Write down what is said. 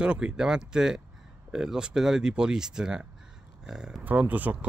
Sono qui davanti all'ospedale di Polistena, pronto soccorso.